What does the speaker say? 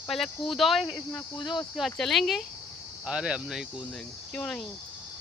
पहले कूदो इसमें, कूदो, उसके बाद चलेंगे। अरे हम नहीं कूदेंगे। क्यों नहीं?